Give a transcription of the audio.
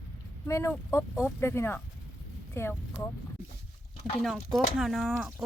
เมนูอบๆเด้อพี่น้อง แจ่วกบ พี่น้อง กบเฮาเนาะ ก